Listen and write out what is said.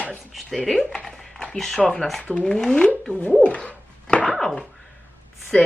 24. І що в нас тут? Ух, вау! Це